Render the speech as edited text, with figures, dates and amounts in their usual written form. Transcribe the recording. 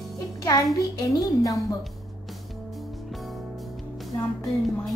It can be any number. Example,